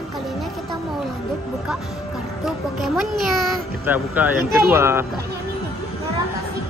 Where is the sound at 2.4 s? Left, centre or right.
Centre.